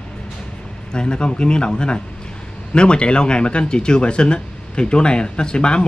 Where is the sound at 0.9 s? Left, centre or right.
Left.